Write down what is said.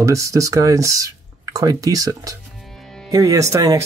This guy's quite decent. Here he is standing next